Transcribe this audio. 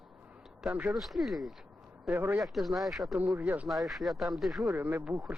Там же розстрілюють. Я говорю, як ти знаєш, а тому ж я знаю, що я там дежурю. Ми був.